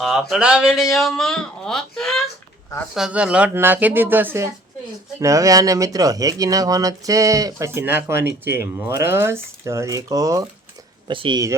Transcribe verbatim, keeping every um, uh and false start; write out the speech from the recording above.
આપણા વિડીયોમાં ઓકે. આ તો જો લોટ નાખી દીધો છે ને હવે આને મિત્રો હેકી નાખવાનો જ છે. પછી નાખવાની છે મોરસ, તો એકો પછી.